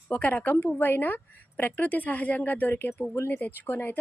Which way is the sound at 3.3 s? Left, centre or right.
Left.